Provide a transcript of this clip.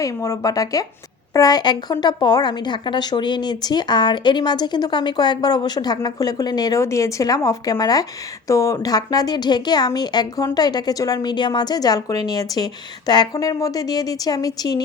এই মোরব্বাটাকে। প্রায় 1 ঘন্টা পর আমি ঢাকনাটা সরিয়ে নিচ্ছি। আর এরই মাঝে কিন্তু আমি কয়েকবার অবশ্য ঢাকনা খুলে খুলে নেড়েও দিয়েছিলাম অফ ক্যামেরায়। তো ঢাকনা দিয়ে ঢেকে আমি 1 ঘন্টা এটাকে চুলার মিডিয়াম আঁচে জাল করে নিয়েছি। তো এখন এর মধ্যে দিয়ে দিচ্ছি আমি চিনি।